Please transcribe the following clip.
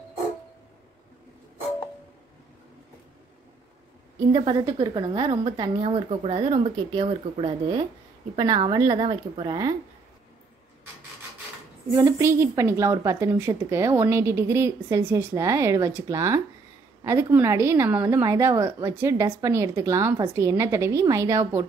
இந்த பதத்துக்கு இருக்கணுங்க, ரொம்ப தண்ணியாகவும் இருக்கக்கூடாது, ரொம்ப கெட்டியாகவும் இருக்கக்கூடாது. இப்போ நான் அவனில் தான் வைக்க போகிறேன். இது வந்து ப்ரீ ஹீட் பண்ணிக்கலாம். ஒரு 10 நிமிஷத்துக்கு 180 டிகிரி செல்சியஸில் வச்சுக்கலாம். அதுக்கு முன்னாடி நம்ம வந்து மைதாவை வச்சு டஸ்ட் பண்ணி எடுத்துக்கலாம். ஃபஸ்ட்டு எண்ணெய் தடவி மைதாவை போட்டு.